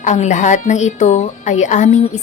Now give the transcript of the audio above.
Ang lahat ng ito ay aming